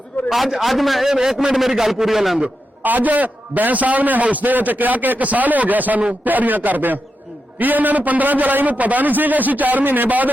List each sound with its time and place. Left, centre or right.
0.3 s a man's voice: centre
1.1 s a man's voice: centre
2.8 s a man's voice: right